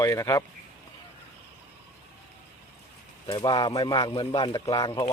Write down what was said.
อยนะครับ แต่ว่าไม่มากเหมือนบ้านตะกลางเพราะ